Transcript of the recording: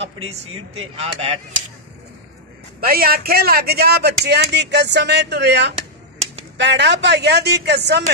اپنی سیٹ تے آ بیٹھ۔ بھئی آکھے لگ جا، بچیاں دی قسم اے ٹریا، بھیناں بھائیاں دی قسم۔